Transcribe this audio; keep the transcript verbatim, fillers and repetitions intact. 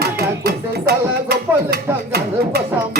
அந்த குட்டி தலை கொப்பளிக்கம் கருப்பசாமி.